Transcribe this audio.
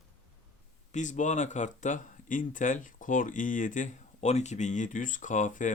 Biz bu anakartta Intel Core i7 12700KF.